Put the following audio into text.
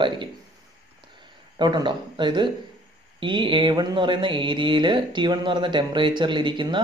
ആയിരിക്കും. ഡൗട്ടുണ്ടോ? അതായത് ഈ A1 എന്ന് പറയുന്ന ഏരിയയിൽ T1 എന്ന് പറയുന്ന ടെമ്പറേച്ചറിലിരിക്കുന്ന